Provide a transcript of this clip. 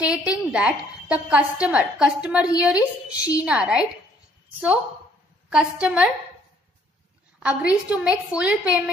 Stating that the customer here is Sheena, right? So customer agrees to make full payment.